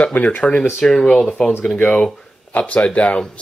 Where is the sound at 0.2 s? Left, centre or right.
Left.